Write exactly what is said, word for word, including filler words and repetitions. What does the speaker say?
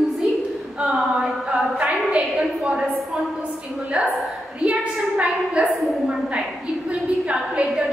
Using uh, uh, time taken for response to stimulus, reaction time plus movement time. It will be calculated.